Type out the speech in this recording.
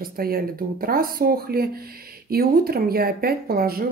Стояли до утра, сохли. И утром я опять положила.